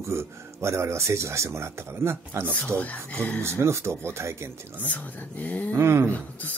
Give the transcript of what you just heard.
く我々は成長させてもらったからな。娘の不登校体験っていうのはね。そうだね。うん。本当。